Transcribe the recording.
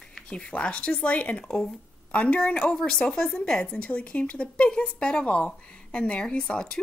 He flashed his light and under and over sofas and beds until he came to the biggest bed of all, and there he saw two